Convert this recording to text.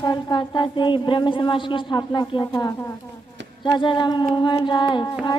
कोलकाता से ब्रह्म समाज की स्थापना किया था। राजा राम मोहन राय।